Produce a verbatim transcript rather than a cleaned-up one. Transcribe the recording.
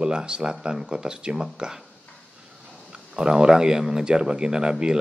Sebelah selatan kota suci Mekah. Orang-orang yang mengejar baginda Nabi.